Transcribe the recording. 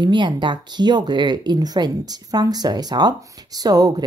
의미한다. 기억을 in French, 프랑스어에서. So.